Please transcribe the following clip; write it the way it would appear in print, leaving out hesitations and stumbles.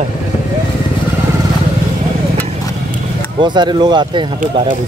बहुत सारे लोग आते हैं यहाँ पे 12 बजे।